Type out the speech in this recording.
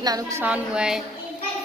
कितना नुकसान हुआ है।